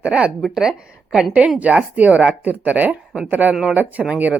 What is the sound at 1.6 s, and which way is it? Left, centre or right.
Speech, right.